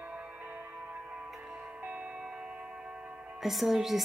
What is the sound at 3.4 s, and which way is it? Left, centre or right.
Music, centre.